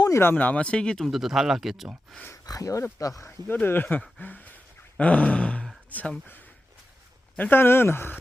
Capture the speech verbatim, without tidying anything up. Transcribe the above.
이라면 아마 색이 좀 더 더 달랐겠죠. 아, 어렵다 이거를. 아, 참. 일단은.